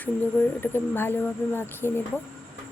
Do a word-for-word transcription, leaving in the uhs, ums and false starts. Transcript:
সুন্দর করে ওটাকে ভালোভাবে মাখিয়ে নেব।